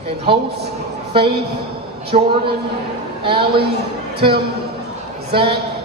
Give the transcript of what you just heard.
And hosts Faith, Jordan, Allie, Tim, Zach,